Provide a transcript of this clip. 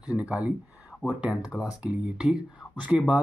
निकाली और 10th class के लिए, ठीक। उसके बाद।